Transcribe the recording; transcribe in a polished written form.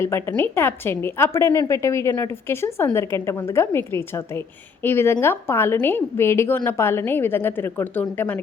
బటన్ని ట్యాప్ చేయండి. అప్పుడే నేను పెట్టే వీడియో నోటిఫికేషన్స్ అందరికంటే ముందుగా మీకు రీచ్ అవుతాయి. ఈ విధంగా పాలుని, వేడిగా ఉన్న పాలని ఈ విధంగా తిరగొడుతూ ఉంటే మనకి